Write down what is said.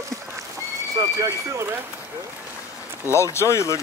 What's up, T? How you feeling, man? Good. Low Junior looking.